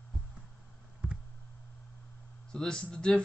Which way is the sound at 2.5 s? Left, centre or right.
Centre.